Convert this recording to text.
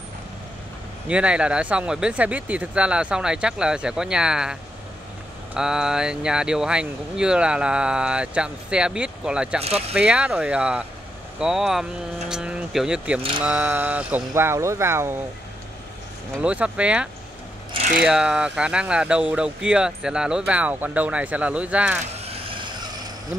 Như này là đã xong rồi. Bến xe buýt thì thực ra là sau này chắc là sẽ có nhà điều hành cũng như là trạm xe buýt hoặc là trạm soát vé, rồi có kiểu như kiểm cổng vào, lối vào, lối soát vé. Thì khả năng là đầu kia sẽ là lối vào, còn đầu này sẽ là lối ra. Nhưng